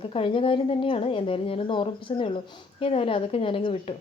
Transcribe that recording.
കഴിഞ്ഞ കാര്യം തന്നെയാണ്, എന്തായാലും ഞാനൊന്ന് ഓർമ്മിപ്പിച്ചെന്നേ ഉള്ളൂ. ഏതായാലും അതൊക്കെ ഞാനങ്ങ് വിട്ടു.